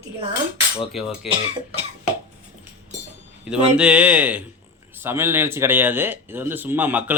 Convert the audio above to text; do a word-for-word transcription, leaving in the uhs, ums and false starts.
ஊற்றிக்கலாம். Okay okay இது வந்து சமையல் நிகழ்ச்சி கிடையாது. இது வந்து சும்மா மக்களுக்கு.